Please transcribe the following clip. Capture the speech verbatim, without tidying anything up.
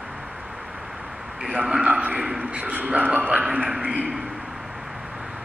Di zaman akhir sesudah wafatnya Nabi.